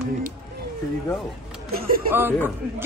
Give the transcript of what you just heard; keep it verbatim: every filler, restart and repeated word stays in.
Here you go. Oh, Here.